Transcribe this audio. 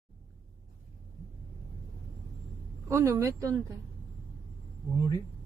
오늘 몇 도인데? 오늘이?